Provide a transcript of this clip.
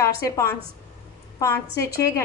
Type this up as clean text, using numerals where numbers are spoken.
4 से 5 से 6 घंटे।